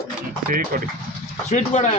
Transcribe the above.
ಸಿಹಿ ಕೊಡಿ. ಸ್ವೀಟ್ ಬೇಡ.